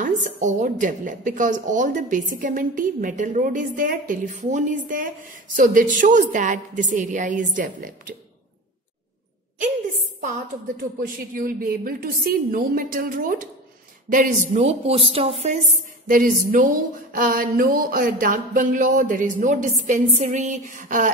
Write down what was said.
Or developed, because all the basic amenity, metal road is there, telephone is there. So that shows that this area is developed. In this part of the toposheet, you will be able to see no metal road. There is no post office. There is no dark bungalow. There is no dispensary.